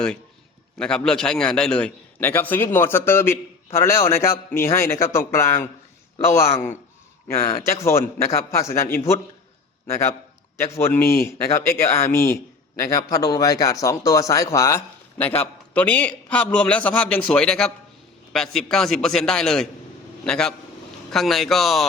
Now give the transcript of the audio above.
เลย นะครับเลือกใช้งานได้เลยนะครับสวิตช์โหมด stereo bridge parallel นะครับมีให้นะครับตรงกลาง ระหว่าง jack phone นะครับภาคสัญญาณ input นะครับ jack phone มีนะครับ XLR มีนะครับพัดลมระบายอากาศ 2 ตัวซ้ายขวานะครับตัวนี้ภาพรวมแล้วสภาพยังสวยนะครับ 80-90%ได้เลย นะครับ ข้างในก็